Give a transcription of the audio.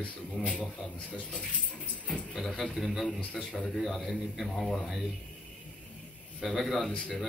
لبست هدومي ورحت على المستشفى. فدخلت من باب المستشفى بجري على إن ابني معور عيل، فبجري على الاستقبال.